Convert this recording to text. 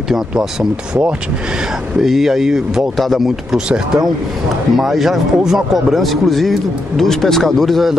Tem uma atuação muito forte e aí voltada muito para o sertão, mas já houve uma cobrança, inclusive, dos pescadores.